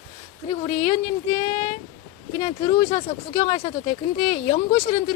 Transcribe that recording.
그리고 우리 이웃님들 그냥 들어오셔서 구경하셔도 돼. 근데 연구실은.